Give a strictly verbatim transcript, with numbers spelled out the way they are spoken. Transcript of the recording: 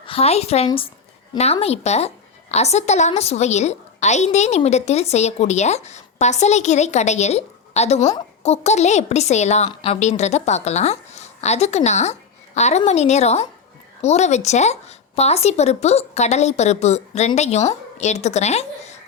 Hi friends, நாம் இப்போ அசத்தலான சுவையில் ஐந்தே நிமிடத்தில் செய்யக்கூடிய பசலைக்கீரை கடையல், அதுவும் குக்கரில் எப்படி செய்யலாம் அப்படின்றத பார்க்கலாம். அதுக்கு நான் அரை மணி நேரம் ஊற வச்ச பாசிப்பருப்பு, கடலை பருப்பு ரெண்டையும் எடுத்துக்கிறேன்.